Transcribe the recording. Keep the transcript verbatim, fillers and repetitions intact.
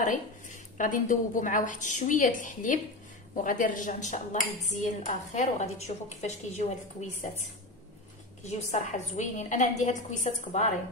غادي ندوبو مع واحد شوية د الحليب، وغادي نرجع ان شاء الله للتزيين الأخير، وغادي تشوفوا كيفاش كيجيو هاد الكويسات. كيجيو الصراحة زوينين. أنا عندي هاد الكويسات كبارين.